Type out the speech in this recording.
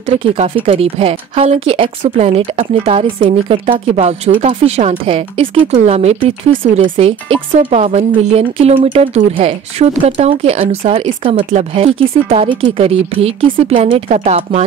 के काफी करीब है। हालांकि एक्सोप्लैनेट अपने तारे से निकटता के बावजूद काफी शांत है। इसकी तुलना में पृथ्वी सूर्य से 152 मिलियन किलोमीटर दूर है। शोधकर्ताओं के अनुसार इसका मतलब है कि किसी तारे के करीब भी किसी प्लेनेट का तापमान